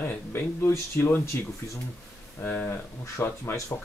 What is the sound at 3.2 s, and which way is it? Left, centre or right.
Speech, left.